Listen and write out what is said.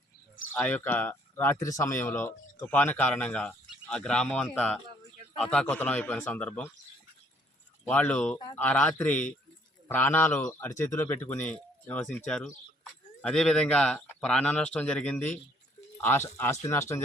ఆ యొక్క రాత్రి సమయంలో తుఫాను కారణంగా ఆ గ్రామం అంతా అతాకుతలం అయిపోయిన సందర్భం. వాళ్ళు ఆ రాత్రి ప్రాణాలు అరిచేతిలో పెట్టుకుని నివసించారు. అదేవిధంగా ప్రాణ నష్టం జరిగింది, ఆస్తి నష్టం.